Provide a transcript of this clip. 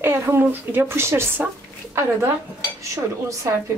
Eğer hamur yapışırsa arada şöyle un serpebilirsiniz.